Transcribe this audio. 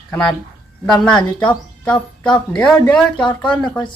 ขนาดด้านหน้าอยู่จ๊อบจ๊อบจ๊อบเดี๋ยวเดี๋ยวจอดก่อนนะค่อย